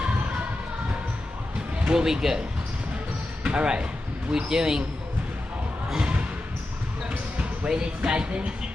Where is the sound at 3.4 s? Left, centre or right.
Right.